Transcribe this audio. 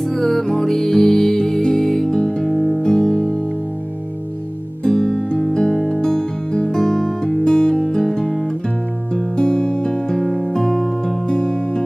つもり。